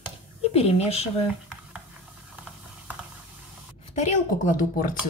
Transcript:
И перемешиваю. В тарелку кладу порцию.